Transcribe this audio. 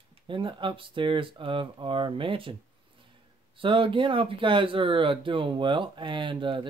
In the upstairs of our mansion. So again, I hope you guys are doing well, and the